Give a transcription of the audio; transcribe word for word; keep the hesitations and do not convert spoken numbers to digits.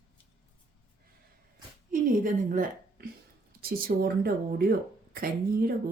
ഇനി ഇത് നിങ്ങൾ ചോറിന്റെ കൂടെയോ കഞ്ഞിയുടെ.